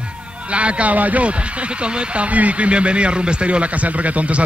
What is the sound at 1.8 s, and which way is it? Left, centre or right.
Speech, right.